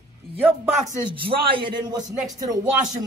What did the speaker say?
Your box is drier than what's next to the washing.